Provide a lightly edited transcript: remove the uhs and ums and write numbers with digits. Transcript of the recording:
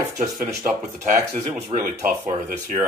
I've just finished up with the taxes. It was really tough for her this year.